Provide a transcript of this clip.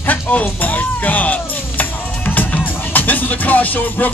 Oh my God. This is a car show in Brooklyn.